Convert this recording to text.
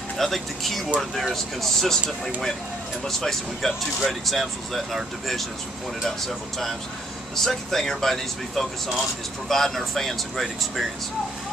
And I think the key word there is consistently winning. And let's face it, we've got two great examples of that in our division, as we pointed out several times. The second thing everybody needs to be focused on is providing our fans a great experience.